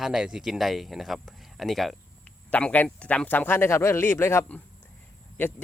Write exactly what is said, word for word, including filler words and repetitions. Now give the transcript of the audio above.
านได้สิกินได้นะครับ อันนี้ก็ จำกันจำสำคัญนะครับด้วยรีบเลยครับ อย่า